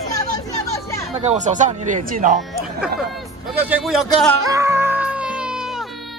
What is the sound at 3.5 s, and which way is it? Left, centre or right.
Speech, centre.